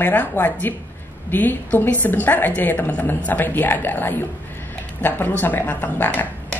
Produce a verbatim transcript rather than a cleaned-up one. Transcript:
Merah wajib ditumis sebentar aja ya teman-teman, sampai dia agak layu. Nggak perlu sampai matang banget.